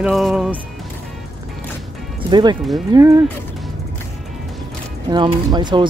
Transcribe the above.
Do they like live here? And my toes